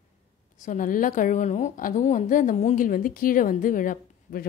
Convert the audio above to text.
So நல்லா கழுவணும். அதுவும் வந்து அந்த மூங்கில் வந்து கீழே வந்து விழ.